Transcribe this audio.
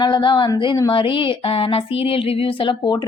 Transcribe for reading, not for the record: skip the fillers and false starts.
அதனால தான் வந்து இந்த மாதிரி நான் சீரியல் ரிவ்யூஸ் எல்லாம் போட்டு.